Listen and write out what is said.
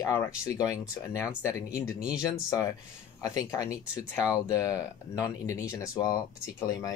Are actually going to announce that in Indonesian, so I think I need to tell the non-Indonesian as well, particularly my